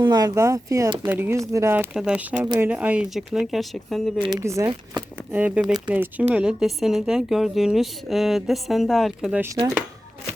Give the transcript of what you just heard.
Bunlar da fiyatları 100 lira arkadaşlar. Böyle ayıcıklı, gerçekten de böyle güzel bebekler için böyle deseni de gördüğünüz desende arkadaşlar.